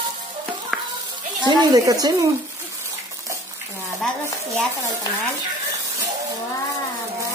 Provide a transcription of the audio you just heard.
Sini, dekat sini. Nah, bagus ya teman-teman. Wah.